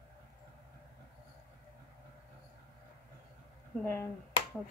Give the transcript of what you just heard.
Then